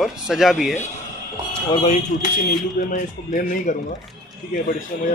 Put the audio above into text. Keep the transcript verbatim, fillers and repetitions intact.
और सजा भी है। और भाई छोटी सी नीलू पे मैं इसको ब्लेम नहीं करूँगा, ठीक है, बट इसने मुझे।